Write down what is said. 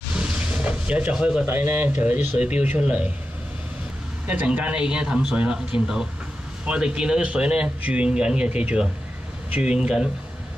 而家鑿開個底呢，就有啲水飆出嚟。一陣間呢已經氹水啦，見到我哋見到啲水呢轉緊嘅，記住啊，轉緊。